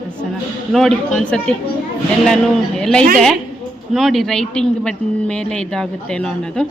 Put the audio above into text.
ನೋಡಿ ಒಂದ್ಸತಿ ಎಲ್ಲನೂ ಎಲ್ಲ ಇದೆ ನೋಡಿ. ರೈಟಿಂಗ್ ಬಟ್ ಮೇಲೆ ಇದಾಗುತ್ತೇನೋ ಅನ್ನೋದು.